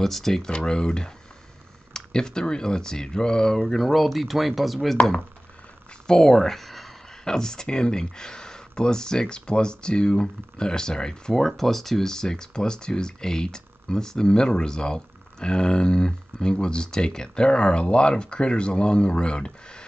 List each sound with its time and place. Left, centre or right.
0.0 s speech: centre
6.0 s speech: centre
7.2 s speech: centre